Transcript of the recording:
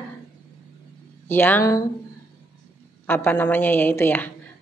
yang apa namanya ya itu ya.